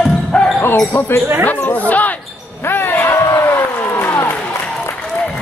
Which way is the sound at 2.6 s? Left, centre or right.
Left.